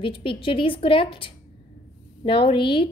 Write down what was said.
Which picture is correct? Now read.